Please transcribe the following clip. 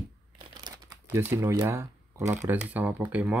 Yoshinoya kolaborasi sama Pokemon.